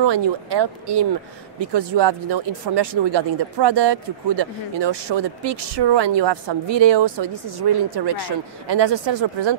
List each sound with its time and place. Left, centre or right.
0.0 s speech: right